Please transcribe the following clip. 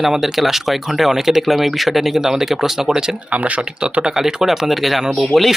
আমাদেরকে লাস্ট কয়েক ঘন্টায় অনেকে দেখলাম এই বিষয়টা নিয়ে কিন্তু আমাদেরকে প্রশ্ন করেছেন। আমরা সঠিক তথ্যটা কালেক্ট করে আপনাদেরকে জানাবো বলেই।